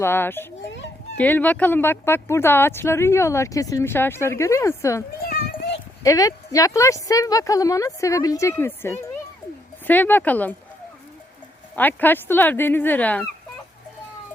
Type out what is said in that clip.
Gel bakalım, bak bak burada ağaçları yiyorlar. Kesilmiş ağaçları görüyor musun? Evet, yaklaş, sev bakalım onu. Sevebilecek misin? Sev bakalım. Ay kaçtılar Deniz Eren.